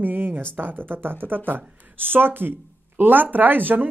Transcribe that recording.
Minhas, tá, tá, tá, tá, tá, tá, tá. Só que lá atrás já não